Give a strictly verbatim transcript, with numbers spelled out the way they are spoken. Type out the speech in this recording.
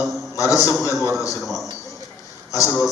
നരസിംഹ എന്ന് പറഞ്ഞ സിനിമ ആശീർവാദ്.